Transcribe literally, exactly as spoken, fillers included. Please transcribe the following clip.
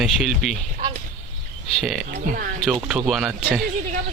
শিল্পী, সে চোখ ঠোক বানাচ্ছে।